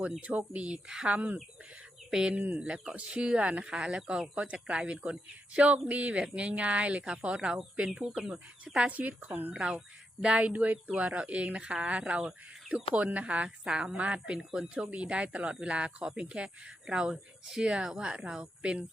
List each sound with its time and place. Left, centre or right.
0.2 s speech: right
2.0 s speech: centre
4.4 s speech: right
9.6 s speech: right
13.7 s speech: centre
14.8 s speech: right